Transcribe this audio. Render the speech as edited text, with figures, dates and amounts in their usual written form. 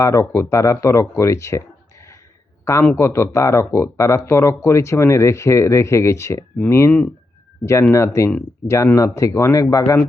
তারকু, তারা তরক করেছে। কাম কত তারকু, তারা তরক করেছে মানে রেখে রেখে গেছে। মিন জান্নাতিন, জান্নাত থেকে অনেক বাগান।